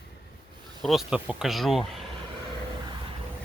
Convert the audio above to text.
Просто покажу.